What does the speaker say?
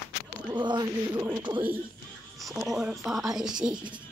1, 2, 3, 4, 5, 6.